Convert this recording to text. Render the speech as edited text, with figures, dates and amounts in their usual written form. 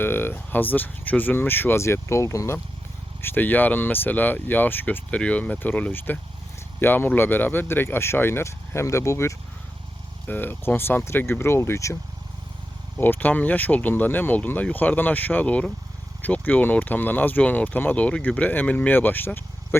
Hazır çözülmüş vaziyette olduğundan işte yarın mesela yağış gösteriyor meteorolojide. Yağmurla beraber direkt aşağı iner. Hem de bu bir konsantre gübre olduğu için ortam yaş olduğunda, nem olduğunda yukarıdan aşağı doğru çok yoğun ortamdan az yoğun ortama doğru gübre emilmeye başlar ve